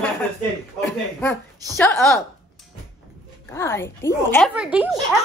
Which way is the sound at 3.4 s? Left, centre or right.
Centre.